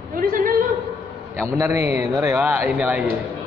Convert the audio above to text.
Udah sana lu. Yang benar nih, benar ya, Pak. Ini lagi.